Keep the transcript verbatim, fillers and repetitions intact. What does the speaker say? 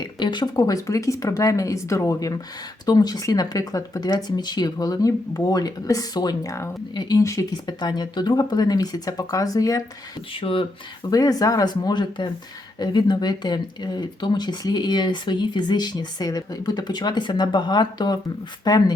Якщо в когось були якісь проблеми із здоров'ям, в тому числі, наприклад, по дев'ятці мечів, головні болі, безсоння, інші якісь питання, то друга половина місяця показує, що ви зараз можете відновити, в тому числі і свої фізичні сили, і будете почуватися набагато впевненіше.